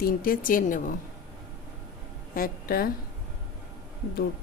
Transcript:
3টে চেন নেব, একটা, দুটো।